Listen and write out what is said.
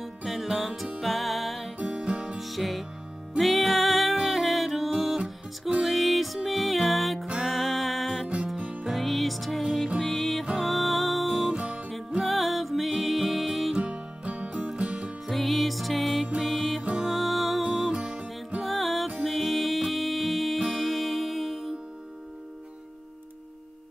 They long to buy. Shake me, I rattle, squeeze me, I cry. Please take me home and love me. Please take me home and love me.